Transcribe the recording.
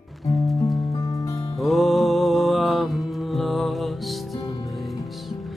Oh, I'm lost in a maze.